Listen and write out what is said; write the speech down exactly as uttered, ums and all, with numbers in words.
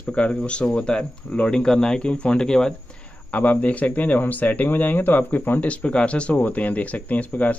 प्रकार के शो होता है। लोडिंग करना है कि फ़ॉन्ट के बाद। अब आप देख सकते हैं जब हम सेटिंग में जाएंगे तो आपके फ़ॉन्ट इस प्रकार से शो होते हैं, देख सकते हैं इस प्रकार।